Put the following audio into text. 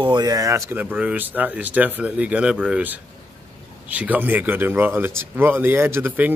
Oh yeah, that's gonna bruise. That is definitely gonna bruise. She got me a good one right on the edge of the finger.